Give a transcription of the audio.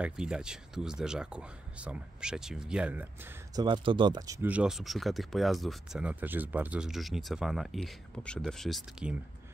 Jak widać, tu w zderzaku są przeciwmgielne. Co warto dodać, dużo osób szuka tych pojazdów, cena też jest bardzo zróżnicowana ich, bo przede wszystkim